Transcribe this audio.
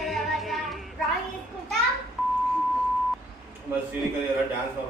Drawing చేసుకుంటాం. మరి శ్రీనిక దగ్గర డాన్స్.